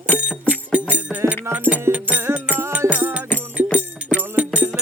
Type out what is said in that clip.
নিবে না, নিবে না আগুন, জল দিলে।